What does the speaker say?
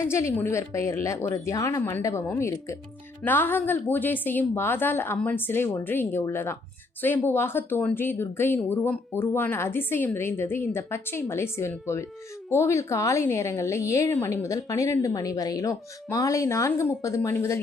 பதஞ்சலி முனிவர் பெயரில் ஒரு தியான மண்டபமும் இருக்கு. நாகங்கள் பூஜை செய்யும் பாதாள அம்மன் சிலை ஒன்று இங்கே உள்ளதாம். சுயம்புவாக தோன்றி துர்க்கையின் உருவம் உருவான அதிசயம் நிறைந்தது இந்த பச்சைமலை சிவன் கோவில். கோவில் காலை நேரங்களில் 7 மணி முதல் 12 மணி வரையிலும், மாலை 4:30 மணி முதல்